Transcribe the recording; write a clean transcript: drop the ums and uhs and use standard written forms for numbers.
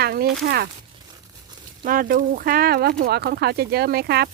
างนี้ค่ะ มาดูค่ะว่าหัวของเขาจะเยอะไหมครับ